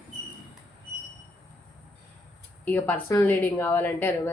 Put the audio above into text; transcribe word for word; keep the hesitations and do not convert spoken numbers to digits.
ఇక personal reading కావాలంటే.